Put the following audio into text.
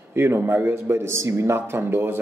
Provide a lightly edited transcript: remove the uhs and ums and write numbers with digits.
You know, Maria's by the Sea, we knocked on doors.